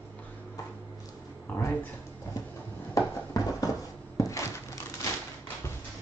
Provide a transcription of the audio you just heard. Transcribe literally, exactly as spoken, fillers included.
All right.